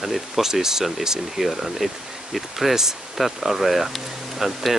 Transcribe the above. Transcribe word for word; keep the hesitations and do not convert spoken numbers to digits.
And its position is in here, and it, it press that area, and then.